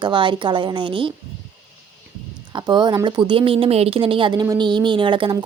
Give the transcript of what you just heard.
വാരി കളയണം ഇനി. അപ്പോൾ നമ്മൾ പുതിയ മീനിനെ മേടിക്കുന്നുണ്ടെങ്കിൽ അതിന് മുന്നേ ഈ മീനുകളൊക്കെ നമുക്ക്.